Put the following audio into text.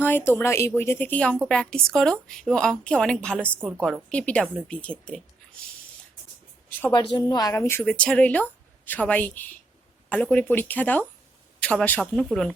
হয় তোমরা এই বইটা থেকেই অঙ্ক প্র্যাকটিস করো এবং অঙ্কে অনেক ভালো স্কোর করো কেপিডব্লিউপির ক্ষেত্রে। সবার জন্য আগামী শুভেচ্ছা রইল। সবাই ভালো করে পরীক্ষা দাও, সবার স্বপ্ন পূরণ।